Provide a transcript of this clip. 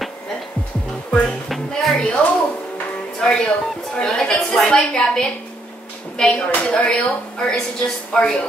May Oreo. It's Oreo. It's Oreo. I think it's this White Rabbit Bang with Oreo, or is it just Oreo?